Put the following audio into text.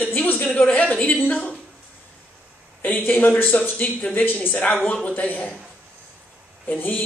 He was going to go to heaven. He didn't know. And he came under such deep conviction, he said, I want what they have. And he